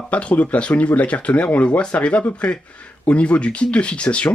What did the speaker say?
Pas trop de place au niveau de la carte mère, on le voit, ça arrive à peu près au niveau du kit de fixation.